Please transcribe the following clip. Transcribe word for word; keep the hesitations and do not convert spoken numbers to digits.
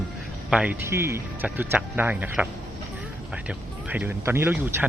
ไปที่จตุจักรได้นะครับ ไปเดี๋ยวไปเดิน ตอนนี้เราอยู่ชั้น